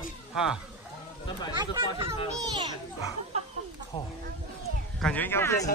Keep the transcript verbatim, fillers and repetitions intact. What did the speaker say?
啊，三百年是发现它的。哦，感觉应该不止。